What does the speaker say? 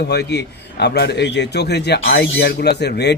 হয় কি, আপনার এই যে চোখের যে আই গিয়ারগুলো আছে, রেড।